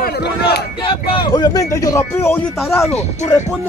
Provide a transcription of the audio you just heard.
Obviamente yo rapeo, oye tarado. Tú respondes.